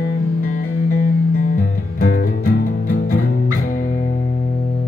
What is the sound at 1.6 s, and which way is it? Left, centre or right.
Music, left.